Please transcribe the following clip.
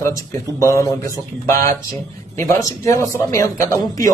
Te perturbando, uma pessoa que bate. Tem vários tipos de relacionamento, cada um pior.